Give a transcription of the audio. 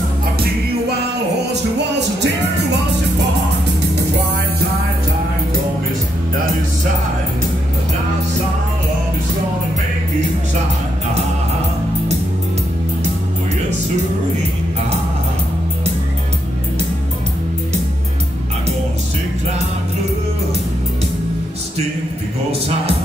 A king wild horse was a tear was apart. Try, tie, tie from his daddy's side. But that's how love is gonna make him sigh. Oh, yes, sir, I'm gonna stick like glue, stick because I.